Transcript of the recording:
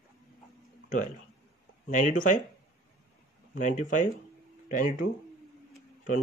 12, 9 into 5 95, 10 into 2।